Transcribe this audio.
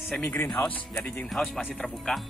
Semi greenhouse, jadi greenhouse masih terbuka.